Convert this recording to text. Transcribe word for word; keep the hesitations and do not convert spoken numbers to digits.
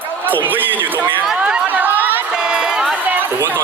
ผมก็ยืนอยู่ตรงเนี้ย ผมว่าตอน